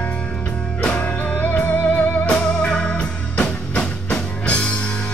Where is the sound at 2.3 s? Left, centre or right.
Centre.